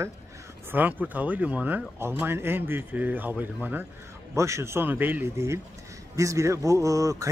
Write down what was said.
Frankfurt Havalimanı Almanya'nın en büyük havalimanı. Başı sonu belli değil. Biz bile bu